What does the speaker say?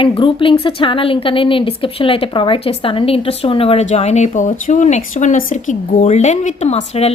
And group links, channel link అనేది నేను డిస్క్రిప్షన్లో అయితే ప్రొవైడ్ చేస్తానండి. ఇంట్రెస్ట్ ఉన్న వాళ్ళు జాయిన్ అయిపోవచ్చు. నెక్స్ట్ వన్ వచ్చరికి golden with mustard.